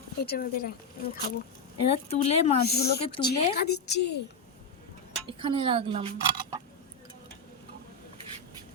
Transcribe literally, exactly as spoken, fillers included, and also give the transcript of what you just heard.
এটার মধ্যে রাখ, আমি খাবো। এবার তুলে মাছগুলোকে তুলে দিচ্ছে। এখানে রাখলাম।